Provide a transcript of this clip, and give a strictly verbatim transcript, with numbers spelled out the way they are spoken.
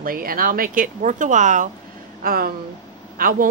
And I'll make it worth a while. Um, I won't.